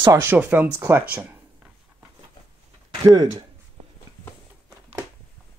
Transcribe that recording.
Short Films Collection. Good.